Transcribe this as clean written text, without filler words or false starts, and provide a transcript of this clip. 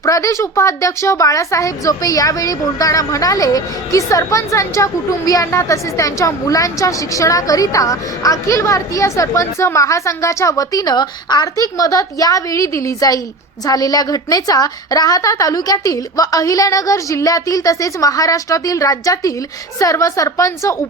प्रदेश उपाध्यक्ष बाळासाहेब जोपे यावेळी बोलताना म्हणाले की सरपंचांच्या कुटुंबियांना तसेच त्यांच्या मुलांच्या शिक्षणाकरिता अखिल भारतीय सरपंच महासंघाच्या वतीनं आर्थिक मदत यावेळी दिली जाईल. झालेल्या घटनेचा राहता तालुक्यातील व अहिल्यानगर जिल्ह्यातील तसेच महाराष्ट्रातील राज्यातील सर्व सरपंच.